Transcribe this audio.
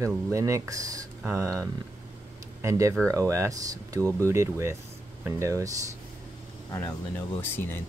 The Linux EndeavourOS dual booted with Windows on a Lenovo C9.